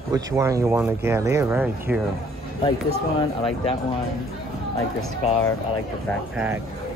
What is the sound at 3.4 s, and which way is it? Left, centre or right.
Speech, centre.